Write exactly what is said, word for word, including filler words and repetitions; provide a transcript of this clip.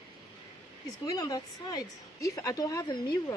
It's going on that side. If I don't have a mirror.